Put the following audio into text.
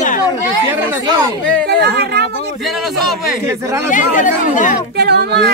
Cierra los ojos. Te lo agarramos. Cierra los ojos, pues. Cierra los ojos. Te lo vamos a